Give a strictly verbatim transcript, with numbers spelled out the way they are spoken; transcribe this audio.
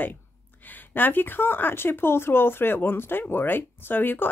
Now if you can't actually pull through all three at once, don't worry. So you've got